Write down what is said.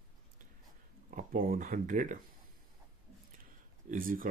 upon 100 is equal.